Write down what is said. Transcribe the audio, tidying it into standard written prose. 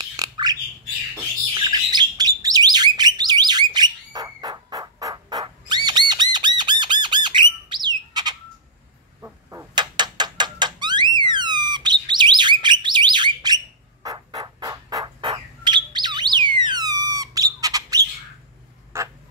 (no speech)